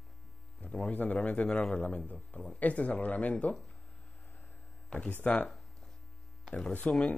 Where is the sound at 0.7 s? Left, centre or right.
Left.